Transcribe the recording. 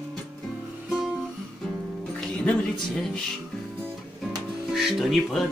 Клином летящих, что не падает.